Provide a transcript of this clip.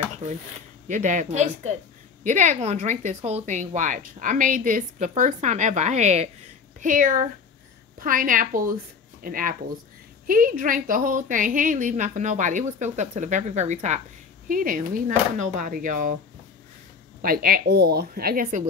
Actually, your dad going Tastes good. Your dad going to drink this whole thing. Watch. I made this the first time ever. I had pear, pineapples, and apples. He drank the whole thing. He ain't leave nothing for nobody. It was filled up to the very, very top. He didn't leave nothing for nobody, y'all. Like, at all. I guess it was.